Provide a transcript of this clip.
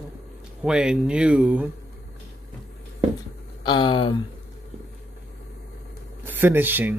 When you finishing.